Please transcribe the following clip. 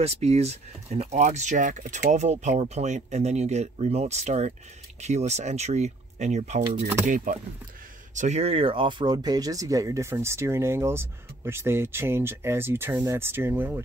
USBs, an aux jack, a 12-volt power point, and then you get remote start, keyless entry, and your power rear gate button. So here are your off-road pages. You get your different steering angles, which they change as you turn that steering wheel.